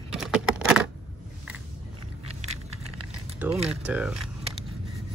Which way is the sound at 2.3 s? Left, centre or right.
Right.